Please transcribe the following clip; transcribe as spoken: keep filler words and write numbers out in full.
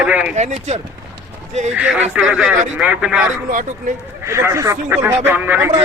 এনএইচের যে এই যে রাস্তার যে গাড়ি গাড়িগুলো আটক নেই এবং সুশৃঙ্খলভাবে আমরা।